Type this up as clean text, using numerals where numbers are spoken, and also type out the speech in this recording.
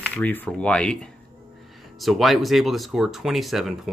3 for white. So white was able to score 27 points.